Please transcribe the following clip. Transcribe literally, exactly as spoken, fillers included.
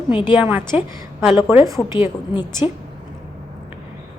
Medium আঁচে ভালো করে ফুটিয়ে নিচ্ছি।